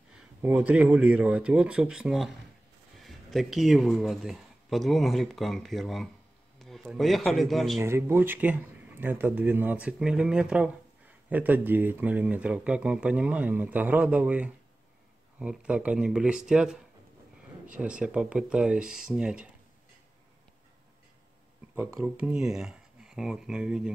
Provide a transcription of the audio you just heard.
Вот, регулировать. Вот, собственно, такие выводы по двум грибкам первым. Вот поехали дальше. Грибочки. Это 12 миллиметров, это 9 миллиметров. Как мы понимаем, это градовые. Вот так они блестят. Сейчас я попытаюсь снять покрупнее. Вот мы видим.